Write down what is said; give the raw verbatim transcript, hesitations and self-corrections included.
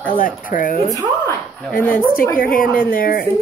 electrode. It's hot. And then stick your hand in there and